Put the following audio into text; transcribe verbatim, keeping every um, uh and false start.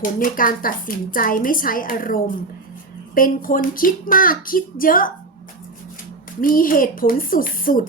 ผลในการตัดสินใจไม่ใช้อารมณ์ เป็นคนคิดมากคิดเยอะ มีเหตุผลสุดๆ